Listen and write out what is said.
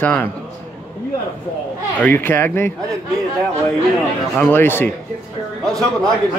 Time. Are you Cagney? I didn't mean it that way, you know. I'm Lacey. I was hoping I could.